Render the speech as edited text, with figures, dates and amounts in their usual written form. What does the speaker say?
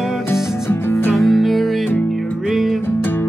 Thunder in your ear.